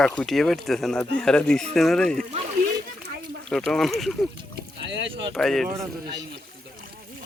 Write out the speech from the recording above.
খুঁটিয়ে বেড়তেছে না, দিহারা দিচ্ছে না রে, ছোট মানুষ পাইয়ে।